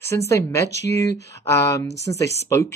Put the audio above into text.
Since they met you, since they spoke